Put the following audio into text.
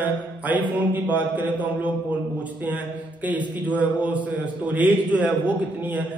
IPhone की बात करें तो हम लोग पूछते हैं कि इसकी जो है वो स्टोरेज जो है वो कितनी है।